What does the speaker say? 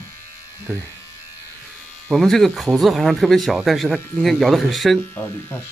对，我们这个口子好像特别小，但是它应该咬得很深。啊，对。